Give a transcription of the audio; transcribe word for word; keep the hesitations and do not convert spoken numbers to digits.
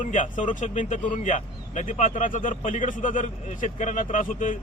घ्या, संरक्षक भिंत करून घ्या. नदीपात्राचा जर पलीकडे सुद्धा जर शेतकऱ्यांना त्रास होतोय.